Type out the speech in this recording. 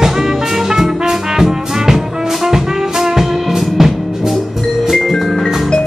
(no speech)